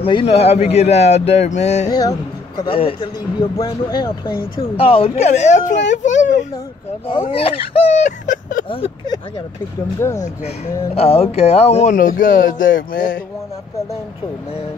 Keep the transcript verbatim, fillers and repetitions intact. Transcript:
Man, you know how we get down dirt, man. Yeah, because I meant to leave you a brand new airplane, too. Oh, you got an airplane for me? No, no, no. Okay. Uh, I gotta pick them guns up, man. Oh, okay. I don't want no guns, dirt, man. That's the one I fell into, man.